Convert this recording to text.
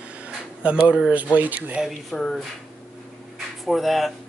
The motor is way too heavy for that.